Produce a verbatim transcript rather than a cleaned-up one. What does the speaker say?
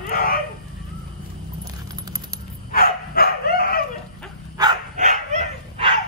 (no speech)